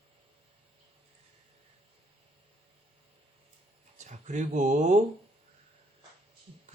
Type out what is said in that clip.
자, 그리고